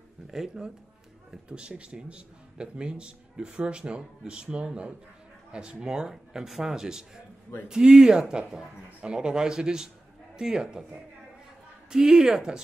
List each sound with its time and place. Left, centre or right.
0.3 s speech: centre
1.5 s a man's voice: right
11.9 s speech: centre